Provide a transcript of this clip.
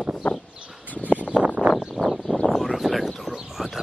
O reflektor.